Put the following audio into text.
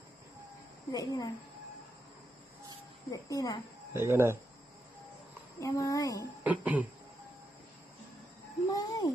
Dậy đi nào. Dậy đi nào. Dậy coi này. Em ơi. Em ơi.